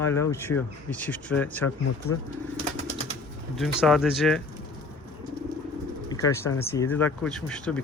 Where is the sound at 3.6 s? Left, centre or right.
Centre.